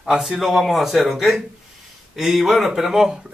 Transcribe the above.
Así lo vamos a hacer, ¿ok? Y bueno, esperemos.